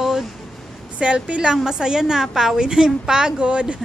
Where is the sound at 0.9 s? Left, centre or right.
Right.